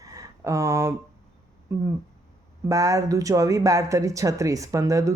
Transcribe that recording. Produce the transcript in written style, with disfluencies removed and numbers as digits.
12 દુ 24, 12 તરી 36, 15 દુ.